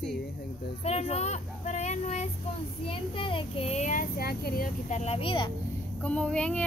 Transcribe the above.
Sí, entonces, Pero ella no es consciente de que ella se ha querido quitar la vida. Como bien.